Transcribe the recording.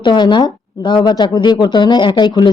হয় না, দাও বা চাকু দিয়ে করতে হয় না, একাই খুলে।